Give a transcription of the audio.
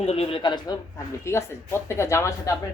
সুন্দর লেভেলের কালেকশন থাকবে, ঠিক আছে? প্রত্যেকটা জামার সাথে আপনার।